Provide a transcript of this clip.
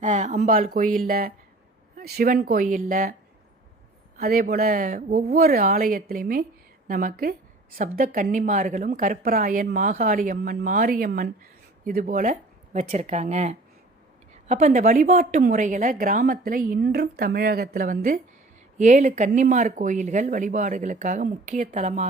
அம்பாள் கோயிலில், சிவன் கோயிலில், அதே போல் ஒவ்வொரு ஆலயத்துலேயுமே நமக்கு சப்த கன்னிமார்களும் கருப்பராயன், மாகாளி அம்மன், மாரியம்மன் இது போல் வச்சுருக்காங்க. அப்போ இந்த வழிபாட்டு முறைகளை கிராமத்தில் இன்றும் தமிழகத்தில் வந்து 7 கன்னிமார் கோயில்கள் வழிபாடுகளுக்காக முக்கிய தலமாக.